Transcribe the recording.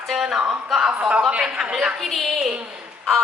เนาะก็ Afog ก็เป็นทางเลือกที่ดี